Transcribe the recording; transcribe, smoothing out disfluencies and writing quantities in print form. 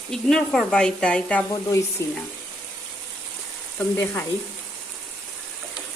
Ignore করবা, ইতা ইতা বদইছি না। তুমি দেখাই।